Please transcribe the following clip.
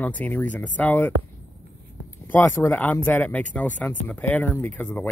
Don't see any reason to sell it. Plus, where the M's at, it makes no sense in the pattern because of the way.